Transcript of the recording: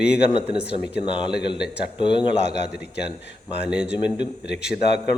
നവീകരണത്തിന് ശ്രമിക്കുന്ന ആളുകളുടെ ചട്ടുകങ്ങളാകാതിരിക്കാൻ മാനേജ്മെൻറ്റും രക്ഷിതാക്കളും.